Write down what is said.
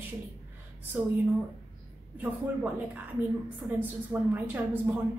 So, you know, your whole body, like, I mean, for instance, when my child was born,